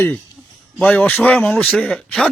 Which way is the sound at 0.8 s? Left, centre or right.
Left.